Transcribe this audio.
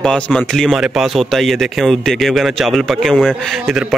पास monthly हमारे पास होता है। ये देखें देगे वगैरह चावल पके हुए हैं इधर।